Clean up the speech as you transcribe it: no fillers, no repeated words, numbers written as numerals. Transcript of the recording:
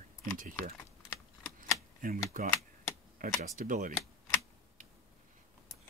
Into here. And we've got adjustability.